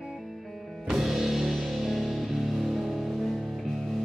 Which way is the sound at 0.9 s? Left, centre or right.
Centre.